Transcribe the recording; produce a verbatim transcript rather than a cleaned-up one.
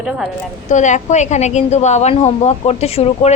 ভালো লাগবে। তো দেখো, এখানে কিন্তু বাবান হোমওয়ার্ক করতে শুরু করে।